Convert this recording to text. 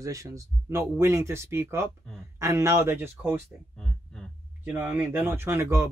Positions, not willing to speak up, and now they're just coasting. Do you know what I mean? They're not trying to go.